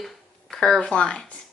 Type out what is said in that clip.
Curved lines.